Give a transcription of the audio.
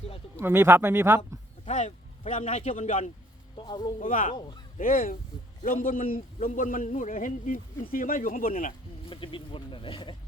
ไม่มีพับไม่มีพับ ใช่พยายามให้เชือกมันหย่อน ต้องเอาลง เพราะว่า เอ้ยลมบนมันนู่นเห็นอินทรีย์ไหมอยู่ข้างบนนั่นน่ะ มันจะบินวนเลย